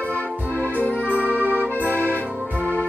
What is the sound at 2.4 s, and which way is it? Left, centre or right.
Music, right.